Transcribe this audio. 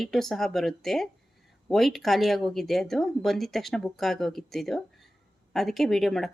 White ಸಹ ಬರುತ್ತೆ. White ಖಾಲಿಯಾಗಿ ಹೋಗಿದೆ, ಅದು ಬಂದಿದ ತಕ್ಷಣ ಬುಕ್ ಆಗೋಗಿತ್ತು ಇದು. ಅದಕ್ಕೆ ವಿಡಿಯೋ ಮಾಡೋಕ್ಕೆ.